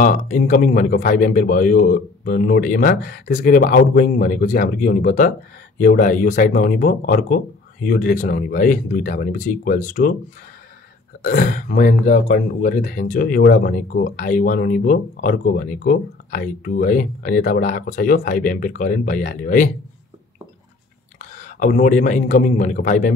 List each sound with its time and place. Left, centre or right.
0.0 s speech: left
11.2 s speech: left
21.2 s a man's voice: left